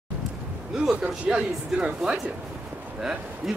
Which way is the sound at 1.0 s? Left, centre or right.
Centre.